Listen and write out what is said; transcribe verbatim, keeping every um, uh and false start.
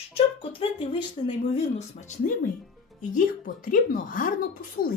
Щоб котлети вийшли неймовірно смачними, їх потрібно гарно посолити.